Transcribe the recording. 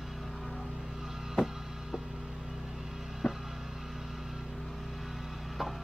(no speech)